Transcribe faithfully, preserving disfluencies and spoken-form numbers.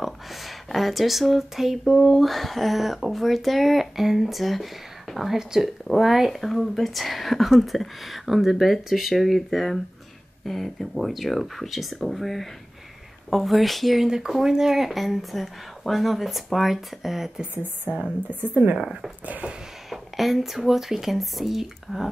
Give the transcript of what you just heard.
Uh, there's a little table uh, over there, and uh, I'll have to lie a little bit on the on the bed to show you the uh, the wardrobe, which is over over here in the corner, and uh, one of its part, uh, this is um, this is the mirror. And what we can see uh,